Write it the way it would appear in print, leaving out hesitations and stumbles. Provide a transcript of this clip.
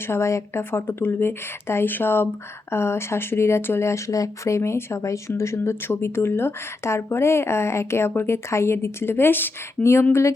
সবাই একটা ফটো তুলবে, তাই সব শাশুড়িরা চলে আসলো এক ফ্রেমে, সবাই সুন্দর সুন্দর ছবি তুললো। তারপরে একে অপরকে খাইয়ে দিচ্ছিলো। বেশ নিয়মগুলো।